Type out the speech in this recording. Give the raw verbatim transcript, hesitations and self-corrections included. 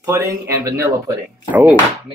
Pudding and vanilla pudding. Oh.